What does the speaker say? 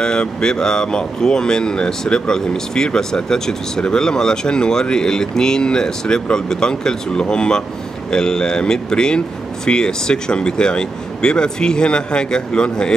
بيبقى مقطوع من cerebral hemisphere بس attached في ال cerebellum علشان نوري الاثنين cerebral peduncles اللي هم ال midbrain في ال section بتاعي. بيبقى فيه هنا حاجة لونها.